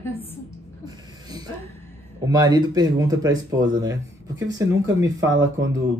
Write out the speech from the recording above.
O marido pergunta pra esposa, né? Por que você nunca me fala quando